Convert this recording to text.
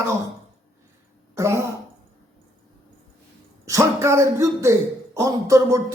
নয়, সরকারের বিরুদ্ধে অন্তর্বর্তী।